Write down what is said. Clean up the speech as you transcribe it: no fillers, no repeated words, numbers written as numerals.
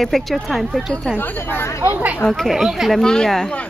Picture time, picture time. Okay, let me.